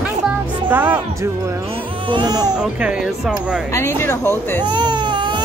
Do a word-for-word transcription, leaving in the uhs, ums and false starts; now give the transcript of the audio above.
Stop doing pulling up. Okay, it's all right. I need you to hold this.